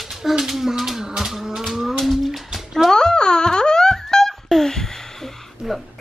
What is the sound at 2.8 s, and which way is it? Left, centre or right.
Wail, left.